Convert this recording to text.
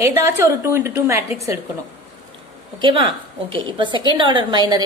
ஏதாச்சும் ஒரு 2 into 2 matrix எடுக்கணும். ஓகேவா? ஓகே, இப்போ second order minor.